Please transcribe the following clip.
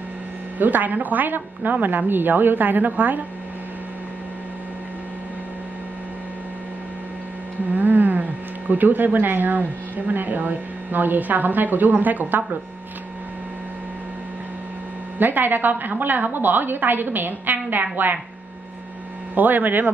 Vỗ tay nó khoái lắm, nó mà làm gì giỏi vỗ tay nó khoái lắm. Cô chú thấy bữa nay không? Thấy bữa nay rồi, ngồi về sau không thấy cô chú không thấy cột tóc được. Lấy tay ra con, không có bỏ giữ tay vô cái miệng, ăn đàng hoàng. Ủa để mà.